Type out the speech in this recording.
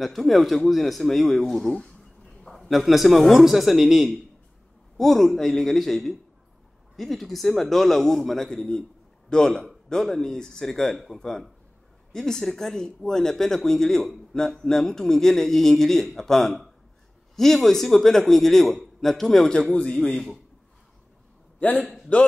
Na tume ya uchaguzi inasema iwe huru, na tunasema huru sasa ni nini? Huru nailinganisha hivi hivi, tukisema dola huru maanake ni nini? Dola ni serikali kwa mfano. Hivi serikali huwa inapenda kuingiliwa na mtu mwingine iingilie? Hapana. Hivyo isivyopenda kuingiliwa na tume ya uchaguzi iwe hivyo. Yaani dola.